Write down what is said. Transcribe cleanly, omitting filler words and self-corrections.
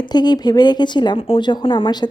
থেকেই ভেবে রেখেছিলাম ও যখন আমার সাথে।